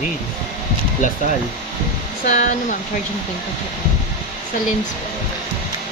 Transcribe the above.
La Salle. Sa ano ma'am, charging point pa check. Sa lens po.